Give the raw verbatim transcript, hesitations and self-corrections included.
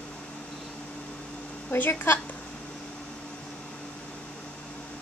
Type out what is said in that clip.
Where's your cup?